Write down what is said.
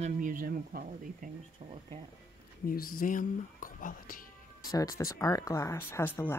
The museum quality things to look at. Museum quality. So it's this art glass, has the